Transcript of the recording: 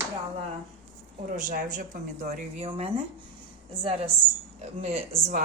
Брала урожай вже помідорів є у мене. Зараз ми з вами.